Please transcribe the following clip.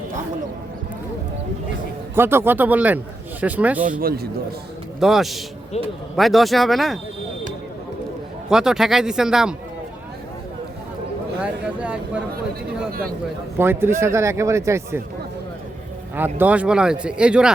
কত কত বললেন শেষমেশ? 10 বলছি, 10। 10। ভাই, 10-এ হবে না? কত ঠেকাই দিচ্ছেন দাম? 35,000 একেবারে চাইছেন, আর 10 বলা হয়েছে। এই জোড়া।